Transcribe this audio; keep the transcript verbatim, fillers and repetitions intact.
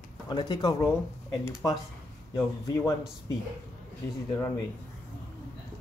On a takeoff roll and you pass your V one speed. This is the runway.